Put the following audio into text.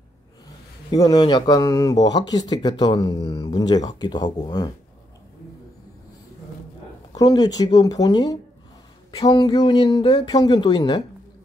이거는 약간 뭐 하키스틱 패턴 문제 같기도 하고. 그런데 지금 보니 평균인데 평균 또 있네.